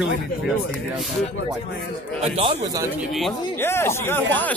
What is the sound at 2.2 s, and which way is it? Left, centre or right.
Speech, right.